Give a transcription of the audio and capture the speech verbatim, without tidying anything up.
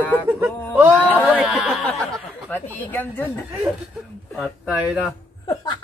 Ako. Oh! Patigam jud. Patay na.